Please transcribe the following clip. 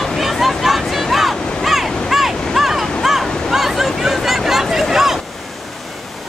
Fusel, don't you go! Hey, hey, ho, ho! Fossil fuels have got to go!